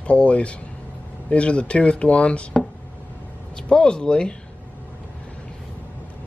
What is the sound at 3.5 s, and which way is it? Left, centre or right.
Speech, centre.